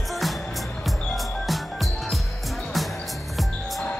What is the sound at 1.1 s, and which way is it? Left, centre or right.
Music, centre.